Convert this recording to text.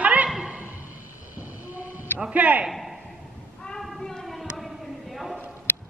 Got it? Okay. I have a feeling I know what he's going to do.